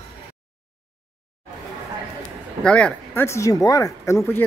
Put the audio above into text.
Galera, antes de ir embora, eu não podia